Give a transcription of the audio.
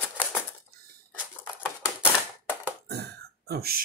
Oh,